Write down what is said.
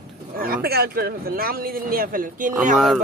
আপনি কালেক্ট করে ফেলছেন, নাম নিজে নিয়ে ফেলেন, কিনলে। আমার।